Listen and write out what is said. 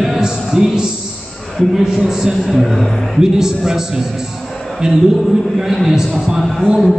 Bless this commercial center with His presence and look with kindness upon all who